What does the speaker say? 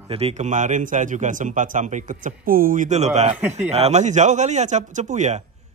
Jadi kemarin saya juga sempat sampai ke Cepu itu loh Pak. Masih jauh kali ya Cepu ya?